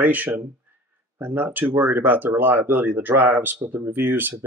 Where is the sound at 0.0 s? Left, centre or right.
Right.